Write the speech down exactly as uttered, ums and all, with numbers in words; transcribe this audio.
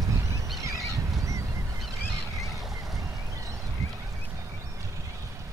(no speech)